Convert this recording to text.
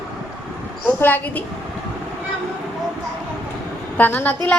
ભૂખ લાગી હતી તને? નથી.